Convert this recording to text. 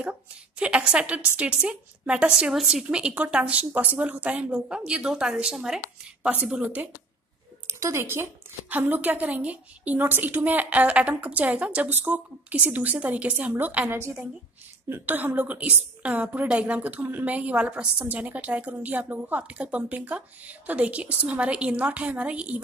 फिर excited state से metastable state में एक और ट्रांजिशन पॉसिबल होता है हम लोगों का। ये दो ट्रांजिशन हमारे पॉसिबल होते हैं। तो देखिए हम लोग क्या करेंगे, E0 से E2 में एटम कब जाएगा, जब उसको किसी दूसरे तरीके से हम लोग एनर्जी देंगे। तो हम लोग इस पूरे डायग्राम को, तो मैं ये वाला प्रोसेस समझाने का ट्राई करूंगी आप लोगों को ऑप्टिकल पंपिंग का। तो देखिए इसमें हमारा E0 है, हमारा ये E1।